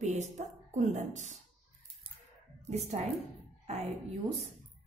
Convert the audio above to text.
Paste the kundans. This time I use